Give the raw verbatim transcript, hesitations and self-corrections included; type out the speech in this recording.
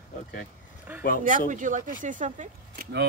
Okay. Well, so Neff, would you like to say something? No.